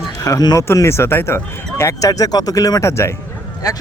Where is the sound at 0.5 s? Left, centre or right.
Left.